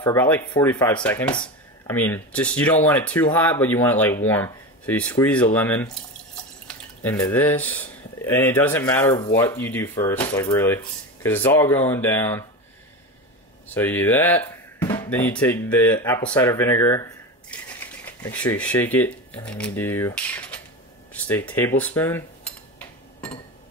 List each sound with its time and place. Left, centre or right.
0.0 s speech: centre
1.3 s a sound: centre
2.0 s speech: centre
7.0 s speech: centre
13.7 s speech: centre